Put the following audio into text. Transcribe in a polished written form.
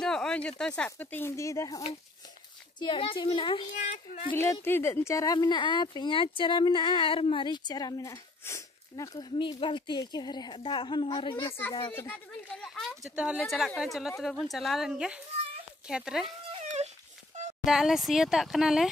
ᱫᱚ ᱱᱚᱜᱼᱚᱭ ᱡᱚᱛᱚ ᱥᱟᱵ ᱠᱟᱛᱮᱧ ᱤᱫᱤᱭᱮᱫᱟ᱾ ᱱᱚᱜᱼᱚᱭ ᱪᱮᱫ ᱪᱮᱫ ᱢᱮᱱᱟᱜᱼᱟ? ᱵᱤᱞᱟᱹᱛᱤ ᱪᱟᱨᱟ ᱢᱮᱱᱟᱜᱼᱟ, ᱯᱮᱸᱭᱟᱡᱽ ᱪᱟᱨᱟ ᱢᱮᱱᱟᱜᱼᱟ ᱟᱨ ᱢᱟᱹᱨᱤᱪ ᱪᱟᱨᱟ ᱢᱮᱱᱟᱜᱼᱟ᱾ ᱚᱱᱟ ᱠᱚ ᱢᱤᱫ ᱵᱟᱹᱞᱛᱤ ᱮᱠᱮᱵᱟᱨᱮ ᱫᱟᱜ ᱦᱚᱸ ᱱᱚᱣᱟ ᱨᱮᱜᱮ ᱞᱮ ᱥᱟᱡᱟᱣ ᱠᱟᱫᱟ᱾ ᱡᱚᱛᱚ ᱦᱚᱲᱞᱮ ᱪᱟᱞᱟᱜ ᱠᱟᱱᱟ᱾ ᱪᱚᱞᱚ ᱛᱚᱵᱮ ᱵᱚᱱ ᱪᱟᱞᱟᱣ ᱞᱮᱱ ᱜᱮ ᱠᱷᱮᱛ ᱨᱮ᱾ ᱫᱟᱜ ᱞᱮ ᱥᱤᱭᱟᱹᱛᱟᱜ ᱠᱟᱱᱟᱞᱮ᱾